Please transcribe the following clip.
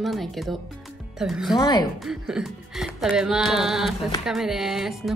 まないけど食べます。飲まないよ。食べます。2日目です。